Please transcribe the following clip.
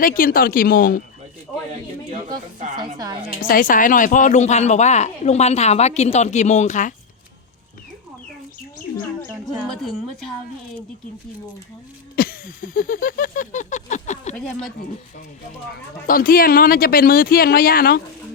ได้กินตอนกี่โมง ก็สายๆหน่อย สายๆหน่อยเพราะลุงพันธุ์บอกว่าลุงพันธุ์ถามว่ากินตอนกี่โมงคะ ตอน เพิ่งมาถึงเมื่อเช้านี่เองจะกินกี่โมงคะ ไม่ใช่มาถึง ตอนเที่ยงเนาะน่าจะเป็นมื้อเที่ยงเนาะย่าเนาะ